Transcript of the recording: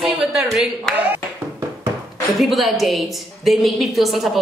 Me with the ring on. The people that I date, they make me feel some type of